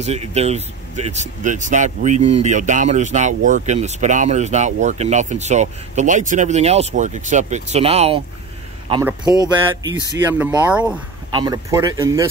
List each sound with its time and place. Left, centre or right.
0.0 s speech: right
9.4 s speech: centre